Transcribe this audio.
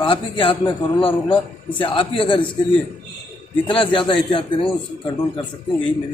आप ही के हाथ में कोरोना रोकना, इसे आप ही अगर इसके लिए जितना ज़्यादा एहतियात करेंगे उसको कंट्रोल कर सकते हैं। यही मेरी।